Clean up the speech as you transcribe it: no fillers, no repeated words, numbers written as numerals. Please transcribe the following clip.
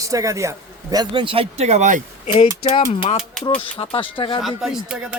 টাকা দিয়া বেচবেন 60 টাকা ভাই। এইটা মাত্র 27 টাকা দিয়ে। 27 টাকা।